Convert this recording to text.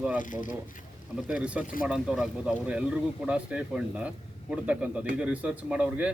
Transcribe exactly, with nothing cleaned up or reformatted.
ಆಗ್ಬೋದು, ಮತ್ತು ರಿಸರ್ಚ್ ಮಾಡೋಂಥವ್ರು ಆಗ್ಬೋದು, ಅವರು ಎಲ್ರಿಗೂ ಕೂಡ ಸ್ಟೈಫಂಡ್ನ ಕೊಡ್ತಕ್ಕಂಥದ್ದು. ಈಗ ರಿಸರ್ಚ್ ಮಾಡೋರಿಗೆ.